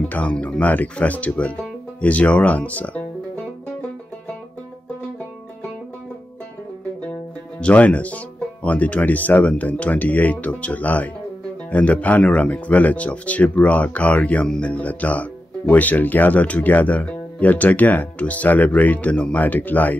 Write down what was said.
Changthang Nomadic Festival is your answer. Join us on the 27th and 28th of July in the panoramic village of Chibra Kargyam in Ladakh. We shall gather together yet again to celebrate the nomadic life.